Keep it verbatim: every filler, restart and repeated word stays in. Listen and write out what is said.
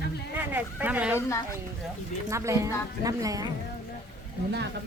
นับแล้ว นับแล้ว นับแล้ว